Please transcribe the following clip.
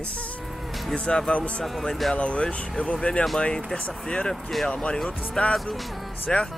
Isa vai almoçar com a mãe dela hoje. Eu vou ver minha mãe terça-feira, porque ela mora em outro estado, certo?